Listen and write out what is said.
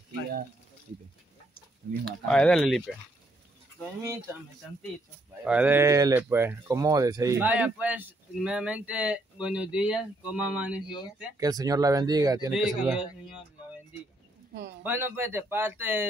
Vaya, dele, Lipe. Permítame tantito. Vaya, dele, pues, acomódese ahí. Vaya, pues, primeramente, buenos días. ¿Cómo amaneció usted? Que el Señor la bendiga, tiene que saludar. Que el Señor la bendiga. Bueno, pues, de parte